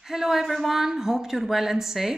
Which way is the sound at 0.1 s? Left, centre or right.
Centre.